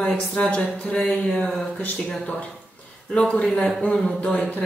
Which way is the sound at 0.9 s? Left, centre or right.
Centre.